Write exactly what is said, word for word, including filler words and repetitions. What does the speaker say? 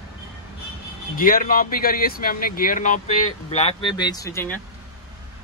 Gear knob भी करी है इसमें हमने, गियर नॉब पे ब्लैक पे बेज स्टिचिंग है।